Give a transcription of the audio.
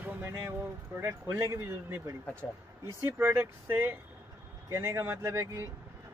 को मैंने वो प्रोडक्ट खोलने की भी जरूरत नहीं पड़ी। अच्छा। इसी प्रोडक्ट से कहने का मतलब है कि।